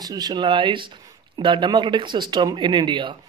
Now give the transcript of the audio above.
Institutionalize the democratic system in India.